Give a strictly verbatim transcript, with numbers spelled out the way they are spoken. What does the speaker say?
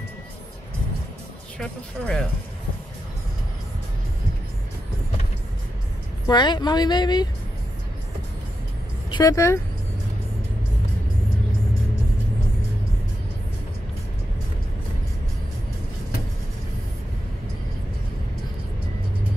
Tripping for real. Right, mommy baby? Tripping?